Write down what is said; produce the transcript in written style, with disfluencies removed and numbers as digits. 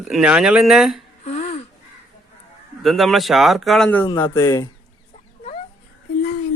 ഞാഞ്ഞളെന്നെ. ഇതെന്താ നമ്മളെ ഷാർക്കാളെന്താ തിന്നാത്തേ? തിന്നാൻ.